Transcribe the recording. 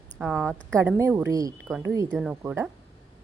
ಕಡಿಮೆ ಉರಿ ಇಟ್ಕೊಂಡು ಇದನ್ನು ಕೂಡ.